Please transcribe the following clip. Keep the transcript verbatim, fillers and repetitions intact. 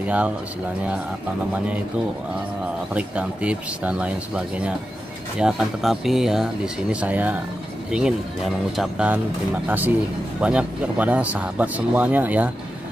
Istilahnya apa namanya itu uh, trik dan tips dan lain sebagainya ya. Akan tetapi ya di sini saya ingin ya mengucapkan terima kasih banyak kepada sahabat semuanya ya.